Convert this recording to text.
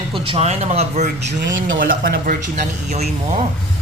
Ko dyan ng mga virgin nga wala pa na virgin na ni Iyoy mo.